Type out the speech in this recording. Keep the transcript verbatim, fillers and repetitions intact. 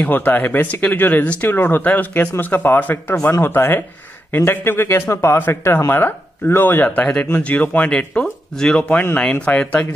होता है। बेसिकली जो रेजिस्टिव लोड होता है उस केस में उसका power factor one होता है, इंडक्टिव के केस में पावर फैक्टर हमारा लो हो जाता है, that mean zero point eight to zero point nine five तक।